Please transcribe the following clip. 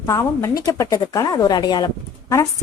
பாவம் மன்னிக்கப்பட்டதற்கான அது ஒரு அடையாளம். ஆனா